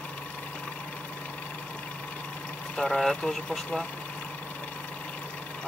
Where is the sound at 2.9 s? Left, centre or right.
Centre.